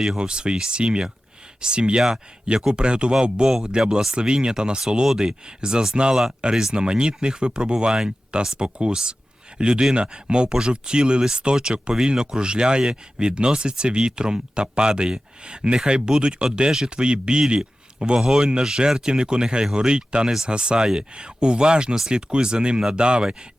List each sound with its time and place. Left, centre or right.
0.2 s speech: right
18.2 s speech: centre